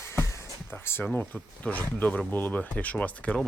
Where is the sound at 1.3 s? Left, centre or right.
Centre.